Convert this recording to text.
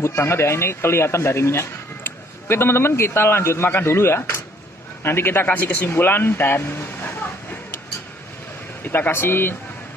Lembut banget ya, ini kelihatan dari minyak. Oke teman-teman, kita lanjut makan dulu ya. Nanti kita kasih kesimpulan dan kita kasih.